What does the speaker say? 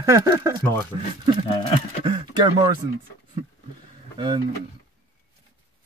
It's Morrison. Yeah. Go Morrison's.